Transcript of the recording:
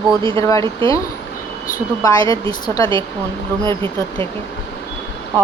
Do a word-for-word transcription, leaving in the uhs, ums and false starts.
বৌদিদের বাড়িতে। শুধু বাইরের দৃশ্যটা দেখুন রুমের ভিতর থেকে।